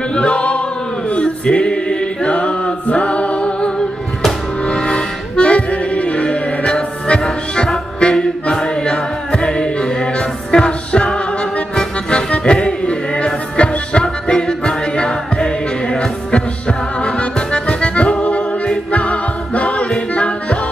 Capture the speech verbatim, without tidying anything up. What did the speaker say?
Донський казак. Ей, раскаша ты моя, ей, раскаша, ей, раскаша ты моя, ей, раскаша. Долина, долина,